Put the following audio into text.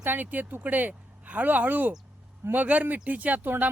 आणि ते तुकडे हळूहळू मगर मिठीच्या तोंडा.